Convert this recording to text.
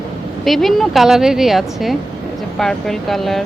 বিভিন্ন কালারেরই আছে, এই যে পার্পেল কালার।